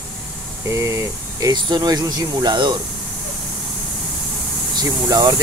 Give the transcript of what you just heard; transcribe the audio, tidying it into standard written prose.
Esto no es un simulador. Simulador de